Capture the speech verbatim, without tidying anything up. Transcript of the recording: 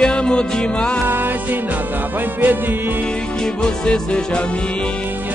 Amo demais e nada vai impedir que você seja minha.